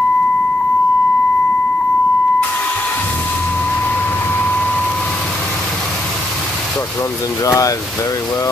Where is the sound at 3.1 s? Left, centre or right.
Left.